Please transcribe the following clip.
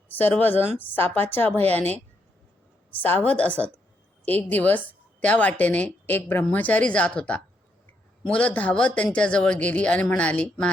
सर्वजण सापाच्या भयाने सावध असत. एक दिवस त्या वाटेने एक ब्रह्मचारी जात होता. मुलं धावत त्यांच्याजवळ गेली आणि म्हणाली.